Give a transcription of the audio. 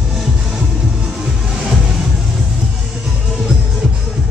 (no speech)